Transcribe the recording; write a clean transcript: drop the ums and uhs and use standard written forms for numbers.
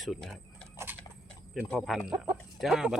สุดนะครับ เป็นพ่อพันธุ์จ้า